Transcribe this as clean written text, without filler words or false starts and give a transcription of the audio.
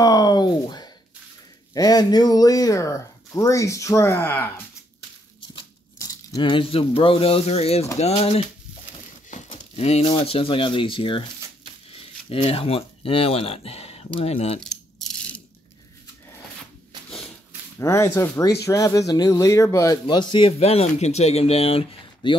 Oh! And new leader, Grease Trap. Alright, so Brodozer is done. And you know what? Since I got these here. Yeah, why not? Why not? Alright, so Grease Trap is a new leader, but let's see if Venom can take him down. The